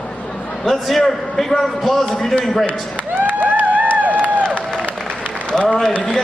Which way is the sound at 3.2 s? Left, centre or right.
Right.